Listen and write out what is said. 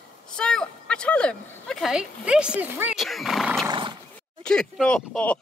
So I tell him, okay, this is really...